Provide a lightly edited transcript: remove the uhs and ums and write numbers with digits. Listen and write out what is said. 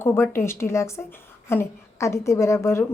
ખૂબ જ ટેસ્ટી લાગશે. અને આ રીતે બરાબર.